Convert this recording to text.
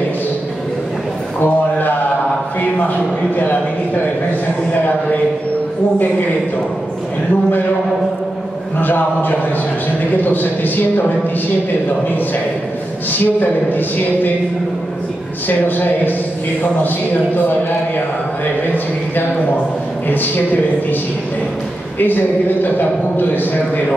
Con la firma suscrita de la ministra de Defensa, Nilda Garré, un decreto, el número no llama mucha atención, es el decreto 727 del 2006, 727-06, que es conocido en toda el área de defensa militar como el 727. Ese decreto está a punto de ser derogado.